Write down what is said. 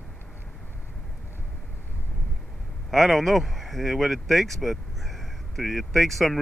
I don't know what it takes, but it takes some